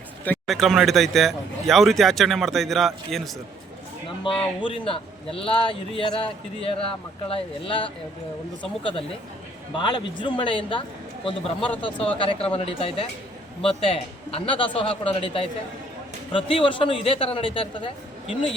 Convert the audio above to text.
ಕಾರ್ಯಕ್ರಮ ನಡೀತೈತೆ, ಯಾವ ರೀತಿ ಆಚರಣೆ ಮಾಡ್ತಾ ಇದ್ದೀರಾ, ಏನು ಸರ್? ನಮ್ಮ ಊರಿನ ಎಲ್ಲ ಹಿರಿಯರ, ಕಿರಿಯರ, ಮಕ್ಕಳ ಎಲ್ಲ ಒಂದು ಸಮ್ಮುಖದಲ್ಲಿ ಬಹಳ ವಿಜೃಂಭಣೆಯಿಂದ ಒಂದು ಬ್ರಹ್ಮರಥೋತ್ಸವ ಕಾರ್ಯಕ್ರಮ ನಡೀತಾ ಇದೆ. ಮತ್ತು ಅನ್ನದಾಸೋಹ ಕೂಡ ನಡೀತಾ ಐತೆ. ಪ್ರತಿ ವರ್ಷವೂ ಇದೇ ಥರ ನಡೀತಾ ಇರ್ತದೆ. ಇನ್ನು.